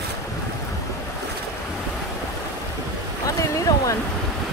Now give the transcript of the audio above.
Only little one.